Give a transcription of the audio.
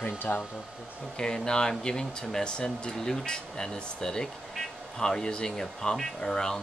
Printout of this. Okay, now I'm giving tumescent dilute anesthetic using a pump around.